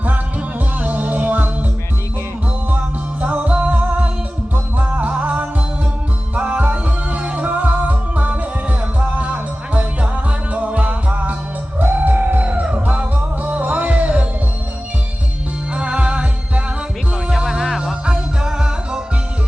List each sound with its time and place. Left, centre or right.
0.8 s music: right
3.2 s music: right
7.4 s music: right
11.8 s music: right
15.7 s music: right
17.3 s music: centre
18.0 s music: centre